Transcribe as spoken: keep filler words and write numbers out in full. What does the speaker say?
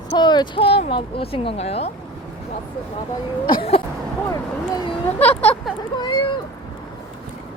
서울 처음 와보신 건가요? 와봐요. 서울 별로요. 최고예요.